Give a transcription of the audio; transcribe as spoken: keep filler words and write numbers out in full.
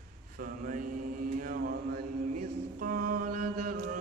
فمن يعمل مثقال ذرة.